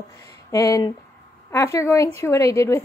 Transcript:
And after going through what I did with